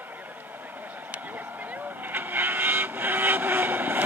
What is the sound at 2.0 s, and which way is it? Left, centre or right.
Vehicle, right.